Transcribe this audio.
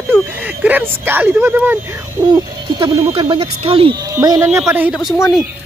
Aduh, keren sekali teman-teman. Kita menemukan banyak sekali mainannya pada hidup semua nih.